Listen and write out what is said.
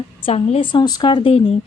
चांगले संस्कार देणे.